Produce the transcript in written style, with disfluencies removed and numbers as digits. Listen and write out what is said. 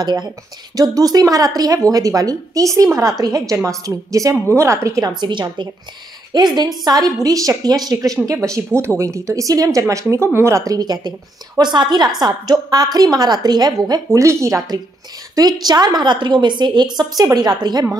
गया है। जो दूसरी महारात्रि है वो है दिवाली। तीसरी महारात्रि है जन्माष्टमी, जिसे हम मोहरात्रि के नाम से भी जानते हैं। इस दिन सारी बुरी शक्तियां श्री कृष्ण के वशीभूत हो गई थी, तो इसीलिए हम जन्माष्टमी को मोहरात्रि भी कहते हैं। और साथ ही साथ जो आखिरी महारात्रि है वो है होली की रात्रि। तो ये चार महारात्रियों में से एक सबसे बड़ी रात्रि है।